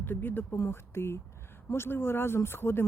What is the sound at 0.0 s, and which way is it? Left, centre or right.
Speech, left.